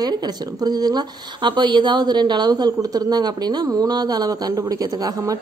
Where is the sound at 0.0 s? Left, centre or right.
Right.